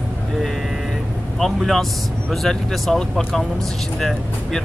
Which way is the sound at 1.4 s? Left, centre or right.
Centre.